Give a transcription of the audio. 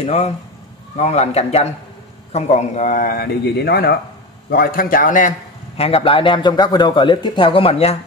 Nó ngon lành cành chanh, không còn điều gì để nói nữa. Rồi thân chào anh em, hẹn gặp lại anh em trong các video clip tiếp theo của mình nha.